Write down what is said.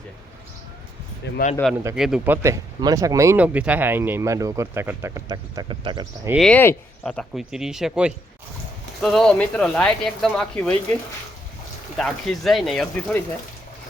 એ માંડવાનું તો કીધું પતે. મને શાક મહિનો દી થાય અહીં માંડવો કરતા કરતા કરતા કરતા કરતા કરતા. એ આ તા કુતરી છે કોઈ. તો જો મિત્રો, લાઇટ એકદમ આખી વહી ગઈ. તો આખી જ જાય ને, અડધી થોડી જાય.